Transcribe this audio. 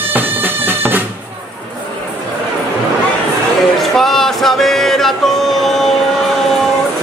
Es fa saber a tots.